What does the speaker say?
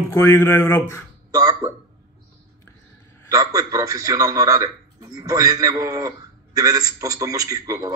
Koji igra Evropu. Tako je. Tako je, profesionalno rade. Bolje nego 90% muških klubova.